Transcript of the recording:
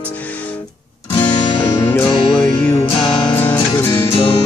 I know where you hide and you know.